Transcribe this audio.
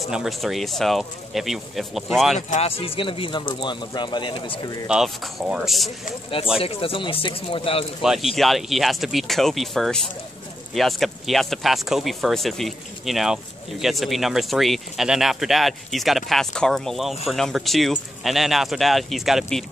Number 3. So if LeBron He's gonna pass, he's gonna be number 1, LeBron, by the end of his career. Of course. That's six. That's only 6 more thousand points. But he has to beat Kobe first. He has to pass Kobe first if he gets to be number 3. And then after that, he's got to pass Karl Malone for number 2. And then after that, he's got to beat